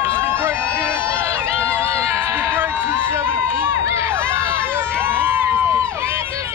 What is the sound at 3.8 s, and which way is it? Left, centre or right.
Crowd, right.